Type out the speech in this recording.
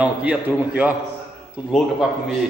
Aqui, a turma aqui, ó, tudo louca pra comer.